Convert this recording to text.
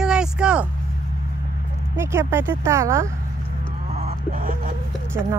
You guys go? Nej khiav pais twg tas los? Cov no.